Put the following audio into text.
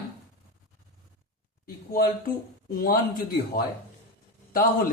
Equal to 1 যদি হয়, তাহলে।